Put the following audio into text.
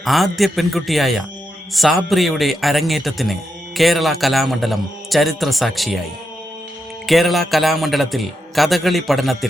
ആദ്യ പെൺകുട്ടിയായ സാബ്രിയയുടെ അരങ്ങേറ്റത്തിന് കേരള കലാമണ്ഡലം ചരിത്രസാക്ഷിയായി. കേരള കലാമണ്ഡലത്തിൽ കഥകളി പഠനത്തിൽ.